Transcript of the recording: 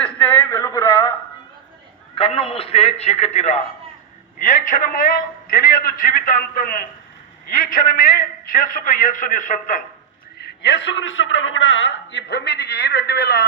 తెరిస్తే వెలుగురా, కన్ను మూస్తే చీకటిరా. ఏ క్షణమో తెలియదు జీవితాంతం, ఈ క్షణమే చేసుకో యేసుని సొంతం. యేసుక్రీస్తు ప్రభు కూడా ఈ భూమి మీదికి 2000.